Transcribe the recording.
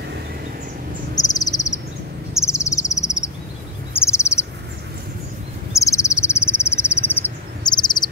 (no speech)